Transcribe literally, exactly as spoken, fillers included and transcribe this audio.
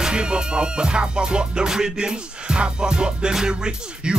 Give a fuck, but have I got the rhythms? Have I got the lyrics? You